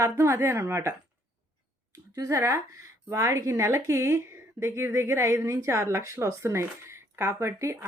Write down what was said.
అర్థం అదే అనమాట. చూసారా, వాడికి నెలకి దగ్గర దగ్గర 5 నుంచి 6 లక్షలు వస్తున్నాయి. కాబట్టి.